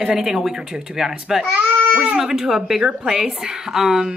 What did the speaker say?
If anything, a week or two, to be honest. But we're just moving to a bigger place.